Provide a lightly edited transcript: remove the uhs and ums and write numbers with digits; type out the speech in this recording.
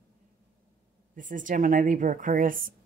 This is Gemini, Libra, Aquarius.